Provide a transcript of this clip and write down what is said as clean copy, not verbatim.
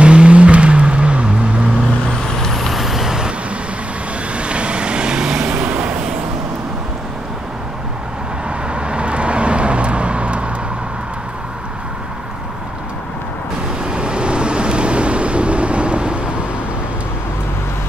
(no speech)